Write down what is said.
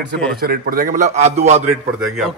से बहुत अच्छे रेट पड़ जाएंगे, मतलब आधो आध रेट पड़ जाएंगे आपको।